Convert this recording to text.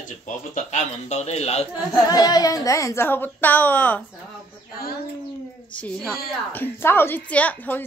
Chỉ bỏ bút tập cá mình đâu đây lỡ. Để anh giờ không tao à. Chỉ hả? Sao họ chỉ chết, họ.